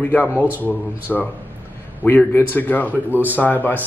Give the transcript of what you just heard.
We got multiple of them, so we are good to go. Quick little side by